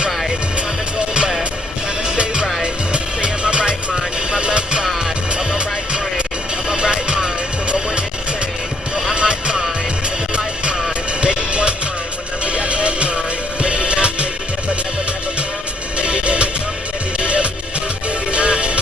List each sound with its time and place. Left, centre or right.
0.9 s music: right
6.7 s music: right
9.1 s music: right
16.0 s music: right